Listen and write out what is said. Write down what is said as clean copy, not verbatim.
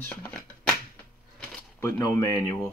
But no manual.